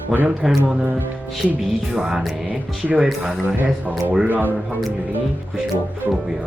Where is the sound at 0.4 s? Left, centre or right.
Centre.